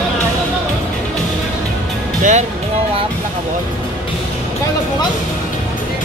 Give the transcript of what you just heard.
Sir, mga ma'am, lakabon. Kaya bukan?